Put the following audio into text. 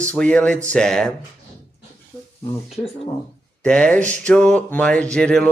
Своє лице, Ну, чисто. Те, що має джерело.